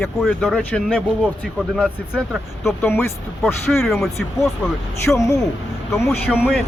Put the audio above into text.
Якої, до речі, не було в цих 11 центрах. Тобто ми поширюємо ці послуги. Чому? Тому що ми